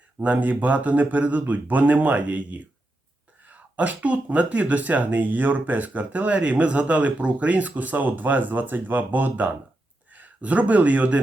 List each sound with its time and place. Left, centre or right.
0.2 s speech: right